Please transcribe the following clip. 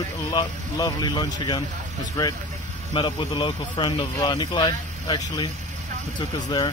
A lovely lunch again. It was great. Met up with a local friend of Nikolai, actually, who took us there.